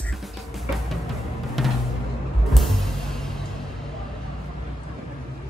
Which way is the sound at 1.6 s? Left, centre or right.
Centre.